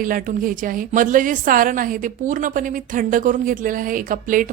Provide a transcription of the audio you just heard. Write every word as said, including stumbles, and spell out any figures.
लाटून घ्यायची आहे. मधलं जे सारण आहे ते पूर्णपणे मी थंड करून घेतलेलं आहे एका प्लेट.